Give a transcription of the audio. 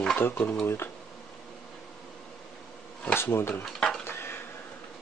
Вот так вот будет. Посмотрим.